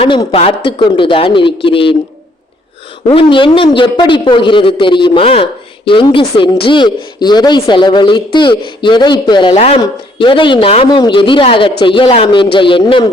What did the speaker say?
நானும் பார்த்து கொண்டுதான் இருக்கிறேன். உன் எண்ணம் எப்படி போகிறது தெரியுமா? எங்கு சென்று எதை செலவழித்து எதை பெறலாம், எதை நாமும் எதிராக செய்யலாம் என்ற எண்ணம்.